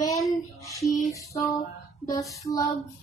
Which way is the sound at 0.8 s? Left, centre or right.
Centre.